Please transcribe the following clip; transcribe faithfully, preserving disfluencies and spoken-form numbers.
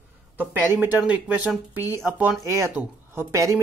તો પેરીમીટરનું ઇક્વેશન પી અપોન એ હતું. હવે પેરીમીટર.